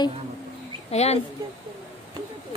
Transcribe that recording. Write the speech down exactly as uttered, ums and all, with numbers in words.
Ayan.